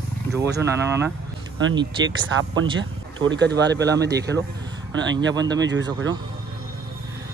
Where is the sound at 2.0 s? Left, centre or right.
Right.